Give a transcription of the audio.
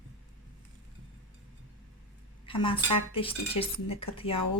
Hemen sertleşti, içerisinde katı yağ.